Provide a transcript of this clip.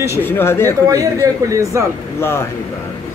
شنو هذا؟ Nettoyeur ديال كل الزالك. الله يبارك.